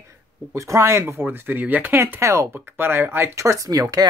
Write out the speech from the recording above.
Was crying before this video. You can't tell, but I trust me, okay?